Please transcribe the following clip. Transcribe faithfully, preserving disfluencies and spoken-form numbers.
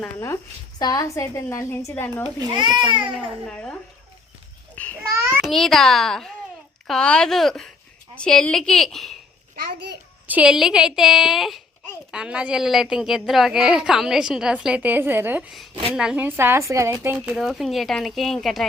నాను సాహస్ అయితే దాని నుంచి దాన్ని ఓపెన్ చేసి పనులనే ఉన్నాడు. నీదా కాదు, చెల్లికి. చెల్లికైతే అన్న చెల్లెలు అయితే ఇంకిద్దరు ఒకే కాంబినేషన్ డ్రెస్సులు అయితే వేసారు. నేను దాని నుంచి సాహస్ గడు అయితే ఇంక ఇది ఓపెన్ చేయడానికి ఇంకా ట్రై.